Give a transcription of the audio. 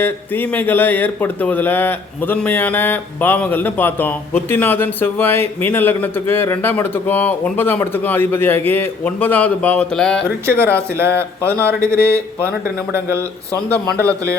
தீமைகளை ஏற்படுத்துவதில் முதன்மையான பாவங்கள்னு பார்த்தோம். புத்திநாதன் செவ்வாய் மீன லக்னத்துக்கு 2ஆம் இடத்துக்கும் 9ஆம் இடத்துக்கும் அதிபதியாகி 9வது பாவத்தில் விருட்சிக ராசியில் 16 டிகிரி 18 நிமிடங்கள் சொந்த மண்டலத்திலையும்.